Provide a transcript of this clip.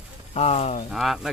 Ờ. Đó, nó.